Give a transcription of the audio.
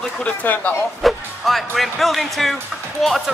Could have turned that off. Alright, we're in building 2, quarter to